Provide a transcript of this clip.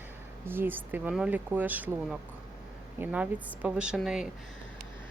Їсти, воно лікує шлунок. І навіть з повишеною.